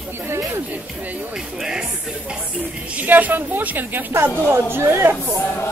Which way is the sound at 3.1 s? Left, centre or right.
Right.